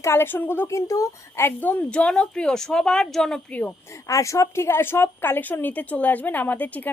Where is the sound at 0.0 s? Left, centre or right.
Left; by 3.4 s centre.